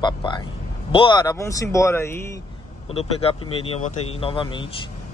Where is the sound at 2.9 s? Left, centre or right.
Centre.